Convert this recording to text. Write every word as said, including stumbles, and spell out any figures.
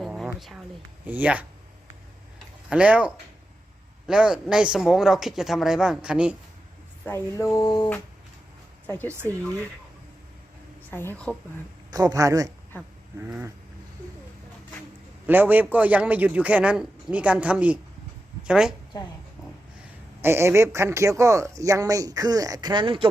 ใหม่เมื่อเช้าเลย ยะแล้ว แล้วในสมองเราคิดจะทำอะไรบ้างคันนี้ ใส่โล ใส่ชุดสี ใส่ให้ครบอะครับ ท่อพาด้วย ครับ อืมแล้วเวฟก็ยังไม่หยุดอยู่แค่นั้น มีการทำอีก ใช่ไหม ใช่ครับ ไอไอเวฟคันเขียวก็ยังไม่คือขณะนั้นจบ